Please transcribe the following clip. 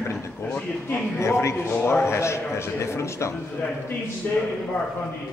Every color has a different stone. Er zijn 10 stenen gemaakt van die.